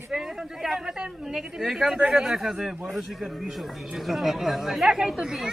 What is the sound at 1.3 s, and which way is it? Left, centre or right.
Speech, centre.